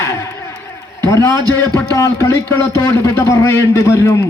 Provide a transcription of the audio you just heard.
പരാജയപ്പെട്ടാൽ കളിക്കളത്തോട് വിട പറയേണ്ടി വരും.